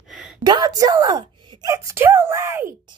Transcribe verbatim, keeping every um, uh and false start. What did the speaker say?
Godzilla! It's too late!